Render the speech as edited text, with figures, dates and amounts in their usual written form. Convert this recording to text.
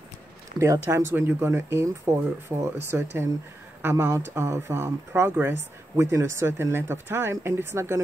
There are times when you're going to aim for a certain amount of progress within a certain length of time, and it's not going to